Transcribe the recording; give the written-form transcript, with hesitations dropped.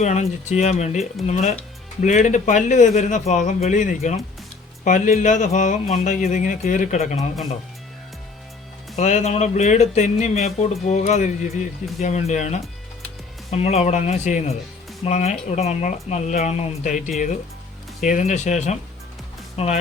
വേണം ചെയ്യാൻ വേണ്ടി. നമ്മുടെ ബ്ലേഡിന്റെ പല്ല് വരുന്ന ഭാഗം വെളിയിൽ നിൽക്കണം, പല്ലില്ലാത്ത ഭാഗം മണ്ടയ്ക്ക് ഇതിങ്ങനെ കയറി കിടക്കണം. കണ്ടോ? അതായത് നമ്മുടെ ബ്ലേഡ് തെന്നി മേപ്പോട്ട് പോകാതിരിക്കാൻ വേണ്ടിയാണ് നമ്മൾ അവിടെ അങ്ങനെ ചെയ്യുന്നത്. നമ്മളങ്ങനെ ഇവിടെ നമ്മൾ നല്ലവണ്ണം ഒന്ന് ടൈറ്റ് ചെയ്തതിന് ശേഷം നമ്മൾ.